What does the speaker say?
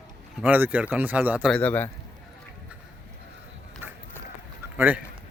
ನೋಡೋದಕ್ಕೆ ಎರಡು ಕಣ್ಣು ಸಾಲದು, ಆ ಥರ ಇದ್ದಾವೆ ನೋಡಿ.